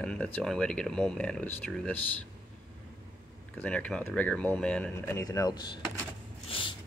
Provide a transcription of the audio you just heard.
That's the only way to get a Moleman was through this, because they never come out with a regular Moleman and anything else.